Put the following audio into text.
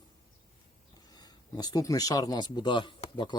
Наступний шар у нас буде баклажан.